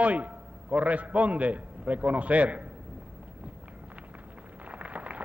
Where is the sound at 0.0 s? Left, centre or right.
Right.